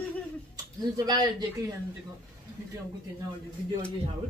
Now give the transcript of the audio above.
Nou te pale de kijan nou te konn goute nan yon videyo deja, wi.